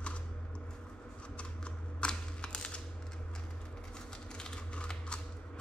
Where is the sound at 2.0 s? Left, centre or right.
Left.